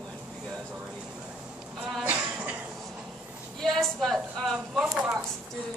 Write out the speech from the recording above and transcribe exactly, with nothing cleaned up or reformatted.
Win for you guys already in the bag? Uh, yes, but um, more for us to.